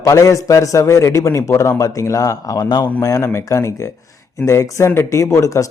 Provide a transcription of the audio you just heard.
பழைய ஸ்பேர்ஸாவே ரெடி பண்ணி போடுறான் பார்த்தீங்களா, அவன் தான் உண்மையான மெக்கானிக்கு. இந்த X and D board.